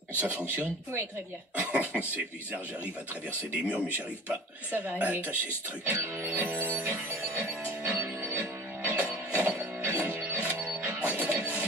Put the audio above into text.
Ça fonctionne? Oui, très bien. C'est bizarre, j'arrive à traverser des murs, mais j'arrive pas Ça va aller. À attacher ce truc.